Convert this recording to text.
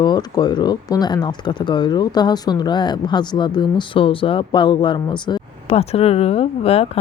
Qoyuruq. Bunu ən alt qata qoyuruq. Daha sonra hazırladığımız sousa balıqlarımızı batırırıq və.